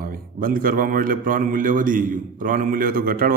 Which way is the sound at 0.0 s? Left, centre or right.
Right.